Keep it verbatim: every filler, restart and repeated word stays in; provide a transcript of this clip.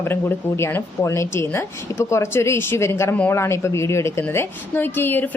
കൂടി കൂടിയാണ് പോളിനേറ്റ് ചെയ്യുന്നത്. ഇപ്പോൾ കുറച്ചൊരു ഇഷ്യൂ വരും, കാരണം മോളാണ് ഇപ്പോൾ വീഡിയോ എടുക്കുന്നത്. നോക്കി, ഈ ഒരു.